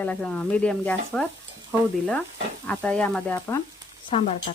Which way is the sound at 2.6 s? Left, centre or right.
Centre.